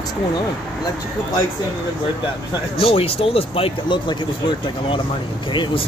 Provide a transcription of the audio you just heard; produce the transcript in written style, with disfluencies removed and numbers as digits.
What's going on? Electrical bikes ain't even worth that much. No, he stole this bike that looked like it was worth like a lot of money, okay? It was